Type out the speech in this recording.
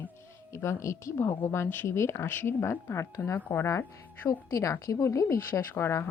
এবং এটি ভগবান শিবের আশীর্বাদ প্রার্থনা করার শক্তি রাখে বলে বিশ্বাস করা হয়।